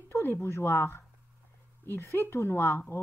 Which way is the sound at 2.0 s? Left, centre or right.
Left.